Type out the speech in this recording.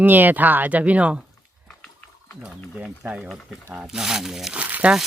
แง่ถ่าจ้ะพี่น้อง ดอกแดงใจออกจากถาดเนาะห้างแหลก จ้ะ